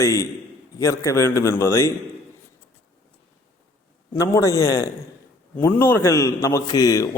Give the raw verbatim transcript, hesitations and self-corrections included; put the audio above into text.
ஏற்க வேண்டும் என்பதை நம்முடைய முன்னோர்கள் நமக்கு.